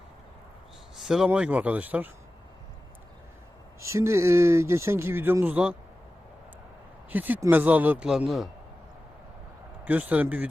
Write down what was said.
Selamünaleyküm arkadaşlar. Şimdi geçenki videomuzda Hitit mezarlıklarını gösteren bir video.